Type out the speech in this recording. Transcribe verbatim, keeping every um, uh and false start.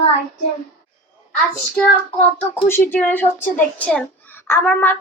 Item. আজকে কত খুশি জিনিস হচ্ছে দেখছেন আমার মা।